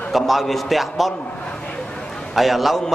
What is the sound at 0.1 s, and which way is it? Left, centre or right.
A man's voice, centre.